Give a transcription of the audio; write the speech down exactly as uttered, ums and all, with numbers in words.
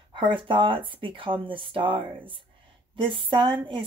Her thoughts become the stars. The sun is